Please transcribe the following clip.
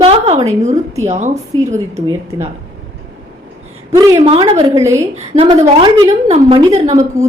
அவனை நிறுத்தி ஆசீர்வதித்து உயர்த்தினார். பிரியமானவர்களே, நமது வாழ்விலும் நம் மனிதர் நமக்கு